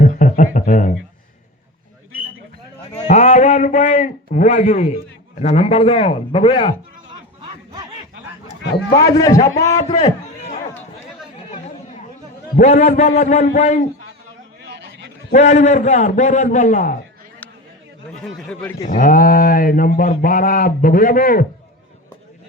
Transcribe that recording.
हा, 1 point Waghi. Number 2 बघूया. शाबास रे, शाबास रे. बोनस बल्ला, 1 पॉइंट कोयाली बोरकर. बोनस बल्ला. हाय, नंबर 12 बघूया भाऊ.